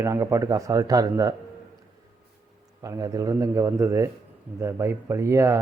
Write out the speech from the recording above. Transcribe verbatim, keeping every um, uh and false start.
நாங்கள் பாட்டுக்கு அசால்ட்டாக இருந்தால் பாருங்கள், அதிலிருந்து இங்கே வந்தது. இந்த பைப் வழியாக.